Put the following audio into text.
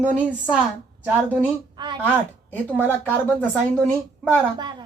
दोन्ही 6, 4 दोन्ही 8. हे तुम्हाला कार्बनचा साईन दोन्ही 12. 12.